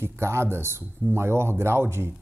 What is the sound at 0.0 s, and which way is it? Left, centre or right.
Speech, right.